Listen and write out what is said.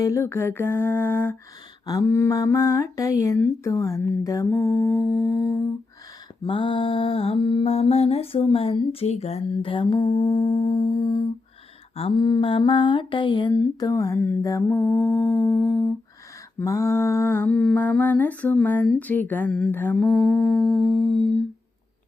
వెలుగగా అమ్మ మాట ఎంతో అందము, మా అమ్మ మనసు మంచి గంధము. అమ్మ మాట ఎంతో అందము, మా అమ్మ మనసు మంచి గంధము.